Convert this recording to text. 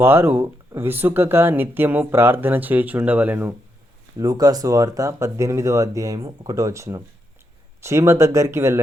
వారు విసుకక నిత్యము ప్రార్థన చేయుచుండవలెను. లూకా సువార్త 18వ అధ్యాయము 1వ వచనం. చీమ దగ్గరికి వెళ్ళండి.